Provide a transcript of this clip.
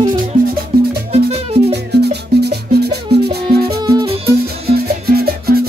(no speech)